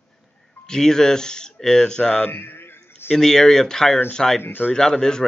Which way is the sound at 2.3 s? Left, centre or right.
Left.